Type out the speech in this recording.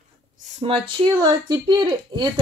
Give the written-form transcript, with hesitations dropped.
Смочила. Теперь это